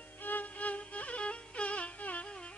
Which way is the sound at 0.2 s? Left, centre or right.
Left.